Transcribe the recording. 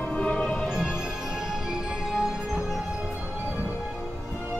(no speech)